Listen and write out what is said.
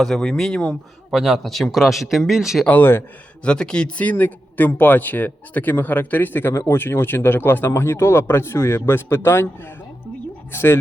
Базовий мінімум. Понятно, чим краще, тим більше, але за такий цінник, тим паче з такими характеристиками, очень-очень даже класна магнітола, працює без питань. Все.